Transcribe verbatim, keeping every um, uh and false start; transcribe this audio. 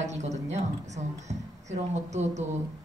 이야기거든요. 그래서 그런 것도 또.